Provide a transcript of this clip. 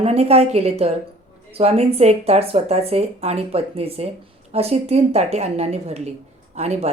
अण्णांनी काय केले तर स्वामींचे एक ताट, स्वतःचे आणि पत्नीचे अशी तीन ताटे अण्णांनी भरली आणि.